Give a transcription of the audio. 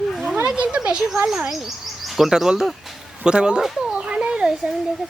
ওখানে কিন্তু বেশি ফল হয়নি। কোনটা বলতো, কোথায় বলতো? তো ওখানেই রয়েছে, আমি দেখেছি।